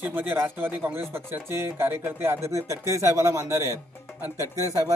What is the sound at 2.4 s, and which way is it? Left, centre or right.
Speech, right.